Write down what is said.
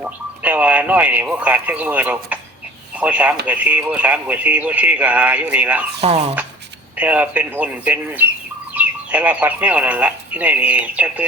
แต่ว่าน้อยนี่บ่ขาดจักมื้อดอก บ่สามก็สี่ บ่สามก็สี่ บ่สี่ก็ห้าอยู่นี่ล่ะ ค่ะ แต่ว่าเป็นหุ้นเป็นสารพัดแนวนั่นละ ที่ในนี่ ถ้าตื่น